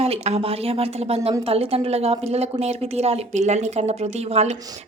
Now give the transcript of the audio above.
ఆ భార్యాభర్తల బంధం తల్లిదండ్రులుగా పిల్లలకు నేర్పి తీరాలి. పిల్లల్ని కన్న ప్రతి వాళ్ళు.